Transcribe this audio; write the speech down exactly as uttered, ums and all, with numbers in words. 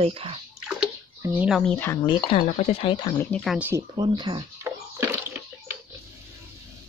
เลยค่ะ อันนี้เรามีถังเล็กค่ะ เราก็จะใช้ถังเล็กในการฉีดพ่นค่ะ